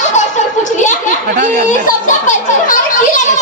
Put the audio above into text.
Question पूछ लिया कि सबसे पैघ चिन्हार की लगे?